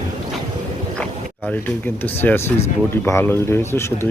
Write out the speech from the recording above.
গাড়িটির কিন্তু chassis body ভালোই রয়েছে, শুধু।